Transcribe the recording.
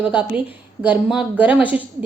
बघा आपली गरमागरम अशी.